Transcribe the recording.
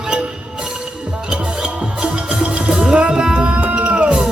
แล้ว